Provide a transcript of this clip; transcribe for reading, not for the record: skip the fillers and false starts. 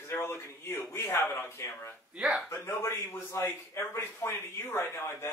Because they're all looking at you. We have it on camera. Yeah. But nobody was like, everybody's pointed at you right now, I bet.